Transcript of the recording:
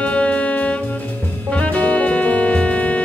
(no speech)